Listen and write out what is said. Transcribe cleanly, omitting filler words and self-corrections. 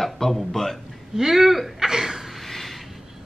Bubble butt. You.